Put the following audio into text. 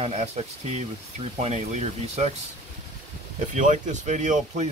SXT with 3.8 liter V6. If you like this video, please